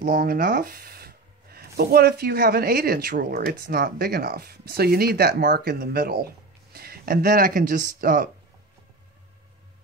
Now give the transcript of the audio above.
Long enough. But what if you have an 8-inch ruler? It's not big enough. So you need that mark in the middle. And then I can just